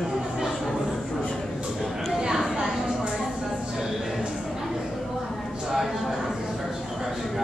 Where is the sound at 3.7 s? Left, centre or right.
Centre.